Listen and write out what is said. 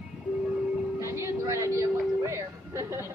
Now he has the right idea of what to wear.